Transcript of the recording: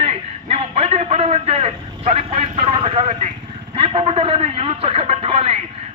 నీవు బయటికి పడాలంటే చనిపోయిన తర్వాత కాదండి. దీపముండాలని ఇల్లు చక్క పెట్టుకోవాలి.